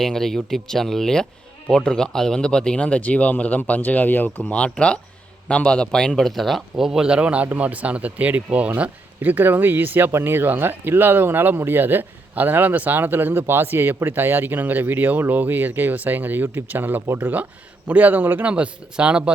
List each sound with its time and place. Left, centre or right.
0.0 s speech: centre